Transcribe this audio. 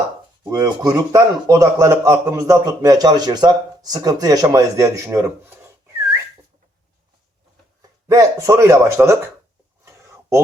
Kuyruktan odaklanıp aklımızda tutmaya çalışırsak sıkıntı yaşamayız diye düşünüyorum. Ve soruyla başladık.